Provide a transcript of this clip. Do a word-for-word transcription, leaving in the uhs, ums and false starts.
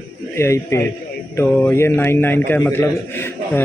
Eye pad, तो ये nine nine का है, मतलब।